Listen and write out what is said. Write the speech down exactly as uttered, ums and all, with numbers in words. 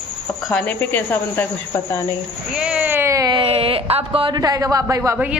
अब खाने पे कैसा बनता है कुछ पता नहीं। ये आप कौन उठाएगा? वाह भाई वाह भाई। ये।